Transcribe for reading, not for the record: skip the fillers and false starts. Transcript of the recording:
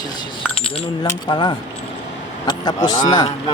Ganun lang pala. At tapos na.